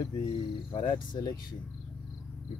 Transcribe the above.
Maybe variety selection. You